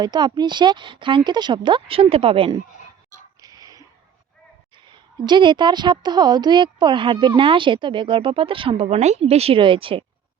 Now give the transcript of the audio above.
হয়তো আপনি সে কাঙ্ক্ষিত শব্দ শুনতে পাবেন। যদি তার সপ্তাহ দুয়েক পর হার্টবিট না আসে, তবে গর্ভপাতের সম্ভাবনাই বেশি রয়েছে।